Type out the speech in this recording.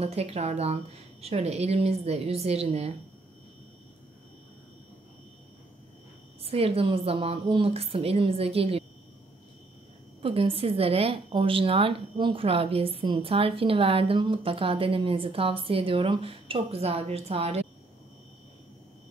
Tekrardan şöyle elimizle üzerine sıyırdığımız zaman unlu kısım elimize geliyor. Bugün sizlere orijinal un kurabiyesinin tarifini verdim. Mutlaka denemenizi tavsiye ediyorum. Çok güzel bir tarif.